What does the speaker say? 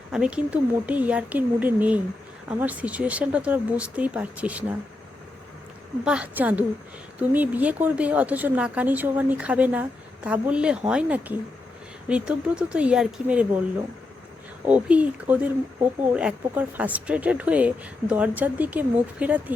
আমি কিন্তু মোটেই ইয়ার্কির মুডে নেই। আমার সিচুয়েশানটা তোরা বুঝতেই পারছিস না। বাহ চাঁদু, তুমি বিয়ে করবে অথচ নাকানি চোবানি খাবে না, তা বললে হয় নাকি? ঋতব্রত তো ইয়ার্কি মেরে বলল। অভিক ওদের ওপর এক প্রকার ফ্রাস্ট্রেটেড হয়ে দরজার দিকে মুখ ফেরাতেই।